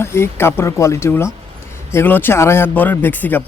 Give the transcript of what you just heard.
এই কাপড়ের কোয়ালিটিগুলো, এগুলো হচ্ছে 2.5 হাত বরের বেক্সি কাপড়।